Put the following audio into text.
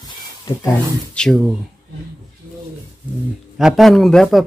Degan ijo. Kapan ngombe apa?